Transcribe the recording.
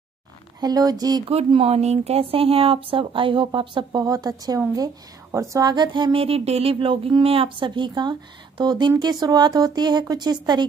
Hello जी, good morning. कैसे हैं आप सब? I hope आप सब बहुत अच्छे होंगे और स्वागत है मेरी डेली व्लॉगिंग में आप सभी का। तो दिन की शुरुआत होती है कुछ इस तरीके।